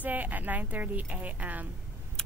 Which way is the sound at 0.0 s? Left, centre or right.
Right.